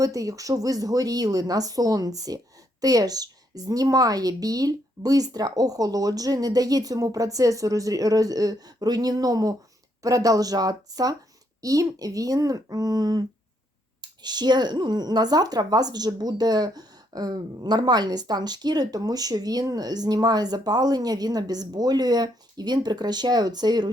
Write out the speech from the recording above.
Якщо ви згоріли на сонці, теж знімає біль, швидко охолоджує, не дає цьому процесу руйнівному продовжатися, і він ще, ну, на завтра у вас вже буде нормальний стан шкіри, тому що він знімає запалення, він обезболює і він прекращає оцей.